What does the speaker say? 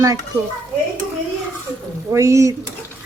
না একটু। ওই।